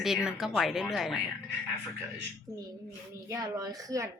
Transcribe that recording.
ดินมันก็ไหวเรื่อยๆนะ Land. Africa is หนีหนีหนีย่ารอยเคลื่อน